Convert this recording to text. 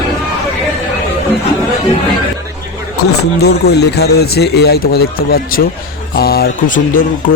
খুব সুন্দর করে লেখা রয়েছে এআই, তোমরা দেখতে পাচ্ছ। আর খুব সুন্দর করে।